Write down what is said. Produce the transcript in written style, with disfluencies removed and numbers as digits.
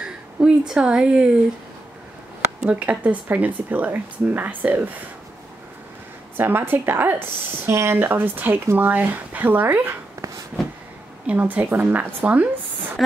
We tired. Look at this pregnancy pillow. It's massive. So I might take that, and I'll just take my pillow, and I'll take one of Matt's ones. And